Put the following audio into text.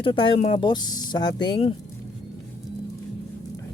Ito tayo mga boss sa ating